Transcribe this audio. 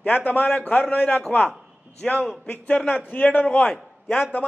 ત્યાં તમારે ઘર નહીં રાખવા. જ્યાં પિક્ચરના થિયેટર હોય ત્યાં તમારે.